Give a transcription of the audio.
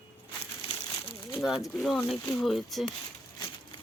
গাছগুলো অনেকই হয়েছে।